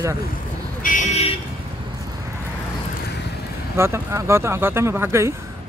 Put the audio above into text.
गौतमी भाग गई।